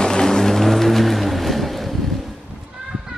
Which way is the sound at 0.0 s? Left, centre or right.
Centre.